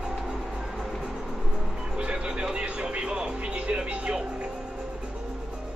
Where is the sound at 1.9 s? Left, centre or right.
Right.